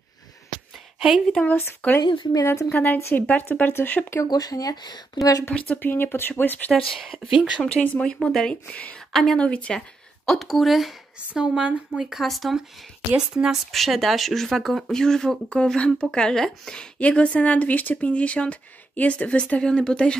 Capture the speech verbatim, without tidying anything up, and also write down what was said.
Hej, witam Was w kolejnym filmie na tym kanale. Dzisiaj bardzo, bardzo szybkie ogłoszenie, ponieważ bardzo pilnie potrzebuję sprzedać większą część z moich modeli, a mianowicie od góry Snowman, mój custom, jest na sprzedaż, już, go, już go Wam pokażę. Jego cena dwieście pięćdziesiąt, jest wystawiony bodajże